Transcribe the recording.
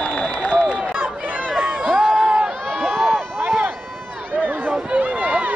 Right here.